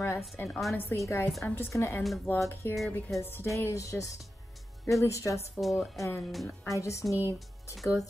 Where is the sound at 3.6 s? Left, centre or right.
Left.